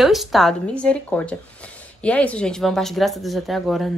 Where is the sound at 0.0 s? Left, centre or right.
Centre.